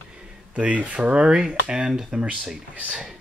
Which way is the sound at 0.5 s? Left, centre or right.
Right.